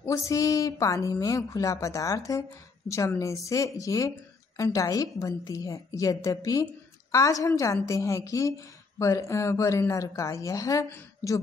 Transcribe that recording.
उसी पानी में घुला पदार्थ जमने से ये डाइक बनती है। यद्यपि आज हम जानते हैं कि वेरनर का यह जो